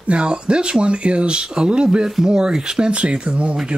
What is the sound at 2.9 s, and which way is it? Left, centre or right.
Speech, right.